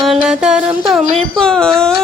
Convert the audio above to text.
பலதரம் Tamil.